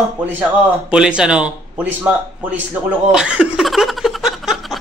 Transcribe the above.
Pulis ako. Pulis ano? Pulis loko-loko.